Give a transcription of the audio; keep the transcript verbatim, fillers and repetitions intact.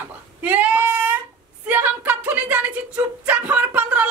ए से हम कथू नहीं जानै छी, चुपचाप हमर पंद्रह।